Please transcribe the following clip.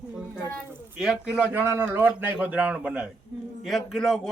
1 kilo ચણાનો લોટ નાખ્યો દ્રાવણ બનાવી, 1 કિલો.